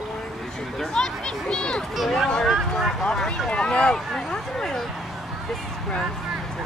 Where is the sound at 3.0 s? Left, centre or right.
Centre.